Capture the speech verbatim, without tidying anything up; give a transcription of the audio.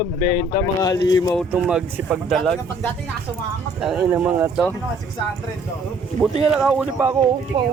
Benta mga halimaw itong magsipagdalag. Pagdating nakasumangot. Ang ina mga to. Ano, six hundred oh. Buti nga nakahuli pa ako.